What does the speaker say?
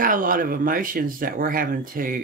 Got a lot of emotions that we're having to